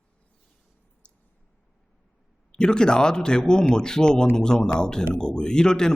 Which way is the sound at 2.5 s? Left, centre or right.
Centre.